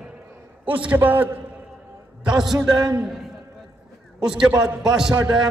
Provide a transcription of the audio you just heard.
उसके बाद दासू डैम, उसके बाद बादशाह डैम।